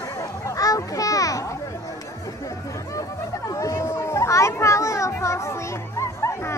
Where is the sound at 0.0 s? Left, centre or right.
Left.